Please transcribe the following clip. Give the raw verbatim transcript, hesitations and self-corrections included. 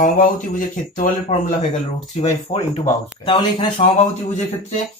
সমবাহু ত্রিভুজের ক্ষেত্রফলের ফর্মুলা হয়ে গেল root three by four into বাহু স্কোয়ার। তাহলে এখানে সমবাহু ত্রিভুজের ক্ষেত্রে।